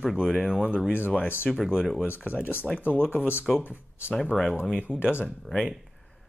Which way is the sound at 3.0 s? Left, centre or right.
Left.